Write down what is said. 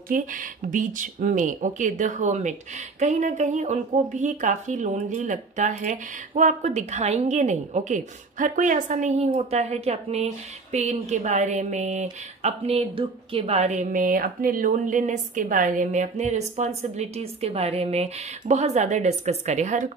के बीच में। Okay, the hermit, कहीं ना कहीं उनको भी काफ़ी लोनली लगता है, वो आपको दिखाएंगे नहीं। ओके, हर कोई ऐसा नहीं होता है कि अपने पेन के बारे में, अपने दुख के बारे में, अपने लोनलीनेस के बारे में, अपने रिस्पॉन्सिबिलिटीज़ के बारे में बहुत ज़्यादा डिस्कस करे। हर